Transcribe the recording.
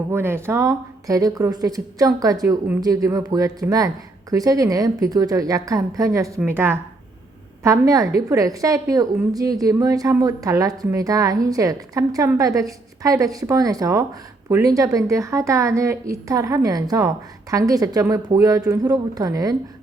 부분에서 데드 크로스 직전까지 움직임을 보였지만 그 세기는 비교적 약한 편이었습니다. 반면 리플 XRP의 움직임은 사뭇 달랐습니다. 흰색 3,810원에서 볼린저 밴드 하단을 이탈하면서 단기 저점을 보여준 후로부터는